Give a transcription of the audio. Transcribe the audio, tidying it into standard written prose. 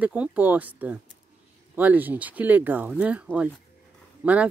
Decomposta. Olha, gente, que legal, né? Olha, maravilha.